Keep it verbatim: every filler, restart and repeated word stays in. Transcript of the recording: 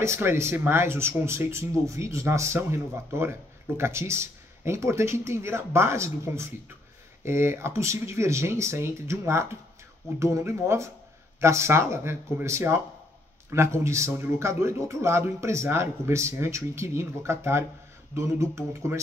Para esclarecer mais os conceitos envolvidos na ação renovatória locatícia, é importante entender a base do conflito. É, a possível divergência entre, de um lado, o dono do imóvel, da sala, né, comercial, na condição de locador, e do outro lado, o empresário, o comerciante, o inquilino, o locatário, dono do ponto comercial.